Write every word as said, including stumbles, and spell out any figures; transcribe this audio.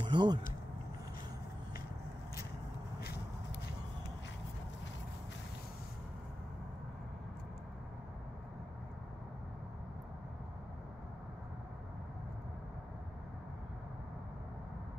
Going on?